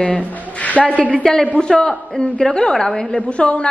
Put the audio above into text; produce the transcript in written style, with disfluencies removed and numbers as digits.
Claro, es que Cristian le puso, creo que lo grabé, le puso una